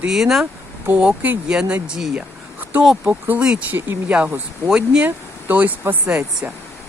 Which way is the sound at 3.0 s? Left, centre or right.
Right.